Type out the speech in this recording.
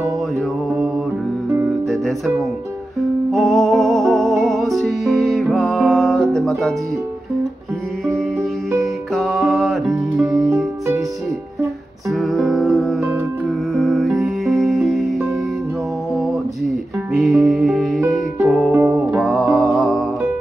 夜で D7 星はでまた G 光、次 C 救いの G 御子は。